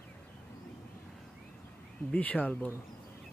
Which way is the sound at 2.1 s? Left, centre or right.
Left.